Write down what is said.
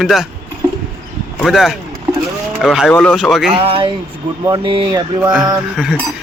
Amita, Amita, একবার high বলো সবাইকে। Hi, good morning everyone.